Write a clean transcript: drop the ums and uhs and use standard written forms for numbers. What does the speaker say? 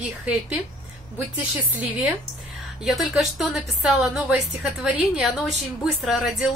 Be happy, будьте счастливее. Я только что написала новое стихотворение, оно очень быстро родилось.